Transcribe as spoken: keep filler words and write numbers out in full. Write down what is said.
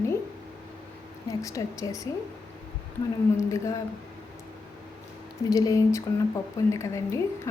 Next వచ్చేసి మనం ముందుగా విజిల్ వేయించుకున్న పప్పు ఉంది కదండి.